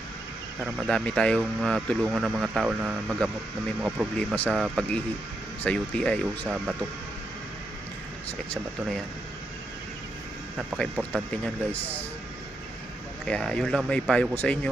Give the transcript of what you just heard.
Para madami tayong tulungan ng mga tao na magamot na may mga problema sa pag-ihi, sa UTI o sa bato. Sakit sa bato na yan. Napaka-importante niyan, guys. Kaya yun lang may payo ko sa inyo.